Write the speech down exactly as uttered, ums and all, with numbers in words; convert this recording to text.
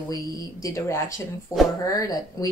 We did a reaction for her that we